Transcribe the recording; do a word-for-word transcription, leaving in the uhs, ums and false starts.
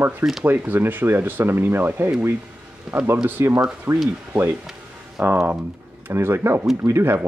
Mark three plate? Because initially I just sent him an email like, hey, we, I'd love to see a Mark three plate. Um, and he's like, no, we, we do have one.